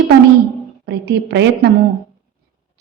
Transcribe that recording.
పని, ప్రతి ప్రయత్నము.